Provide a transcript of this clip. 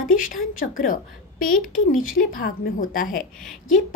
स्वाधिष्ठान चक्र पेट के निचले भाग में होता है। ये।